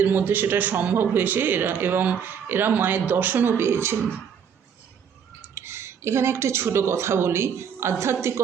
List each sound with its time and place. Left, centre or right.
0.0 s a man's voice: right
5.5 s speech: right